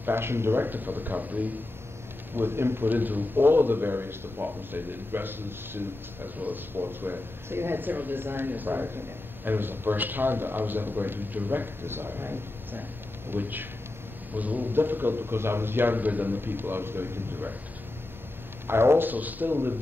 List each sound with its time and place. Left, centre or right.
0.0 s a man's voice: right
2.3 s a man's voice: right
18.7 s a man's voice: right